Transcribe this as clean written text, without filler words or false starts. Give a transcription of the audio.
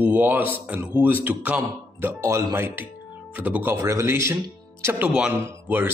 Who was and who is to come, the Almighty. From the book of Revelation, chapter 1, verse